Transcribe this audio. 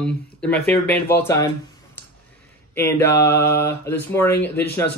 They're my favorite band of all time. And this morning, they just announced